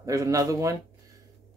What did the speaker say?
There's another one.